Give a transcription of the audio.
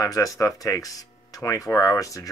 Sometimes that stuff takes 24 hours to